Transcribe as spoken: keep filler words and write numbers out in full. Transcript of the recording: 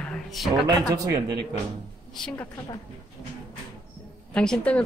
온라인 접속이 안 되니까. 심각하다. 당신 때문에.